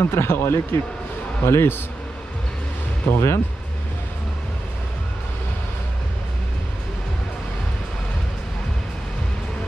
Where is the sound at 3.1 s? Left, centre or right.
Left.